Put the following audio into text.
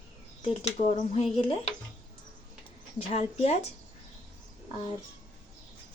তেলটি গরম হয়ে গেলে ঝাল পেঁয়াজ আর।